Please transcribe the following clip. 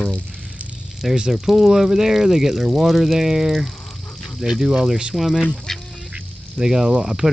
There's their pool over there. They get their water there. They do all their swimming. They got a little, I put